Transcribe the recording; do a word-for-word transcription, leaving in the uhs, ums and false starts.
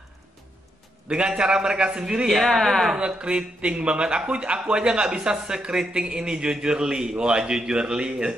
Dengan cara mereka sendiri ya, Ya. tapi benar-benar keriting banget. Aku aku aja nggak bisa sekeriting ini jujur li. Wah, jujur li.